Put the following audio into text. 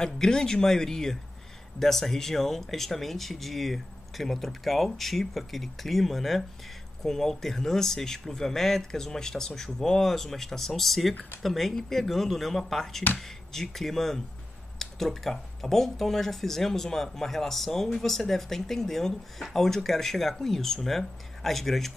A grande maioria dessa região é justamente de clima tropical, típico aquele clima, né? Com alternâncias pluviométricas, uma estação chuvosa, uma estação seca também, e pegando, né, uma parte de clima tropical, tá bom? Então nós já fizemos uma relação e você deve estar entendendo aonde eu quero chegar com isso, né? As grandes